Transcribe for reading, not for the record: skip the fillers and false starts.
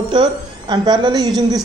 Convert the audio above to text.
And parallelly using this.